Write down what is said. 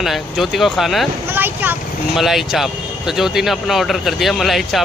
है ज्योति को खाना है मलाई चाप। मलाई चाप। तो ज्योति ने अपना ऑर्डर कर दिया मलाई चाप।